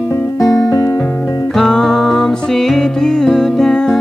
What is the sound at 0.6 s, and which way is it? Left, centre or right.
Music, left.